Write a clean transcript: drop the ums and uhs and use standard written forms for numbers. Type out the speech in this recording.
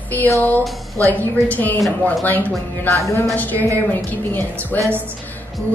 Feel like you retain more length when you're not doing much to your hair, when you're keeping it in twists.